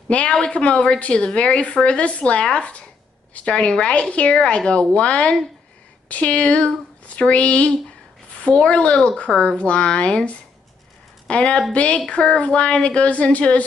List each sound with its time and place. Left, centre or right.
0.1 s a woman's voice: left